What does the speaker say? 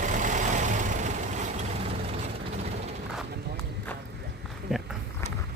เนี่ย